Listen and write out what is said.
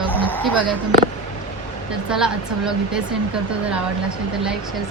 नक्की बघा तुम्ही. तर चला, आजचा ब्लॉग इथे सेंड करतो. जर आवडला असेल तर लाईक, शेअर.